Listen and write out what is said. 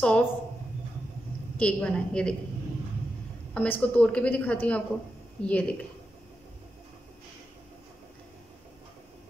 Soft cake बना है। ये देखिए, अब मैं इसको तोड़ के भी दिखाती हूँ आपको। ये देखिए।